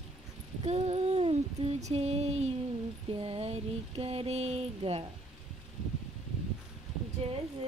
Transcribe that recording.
कौन तुझे यूं प्यार करेगा। जय।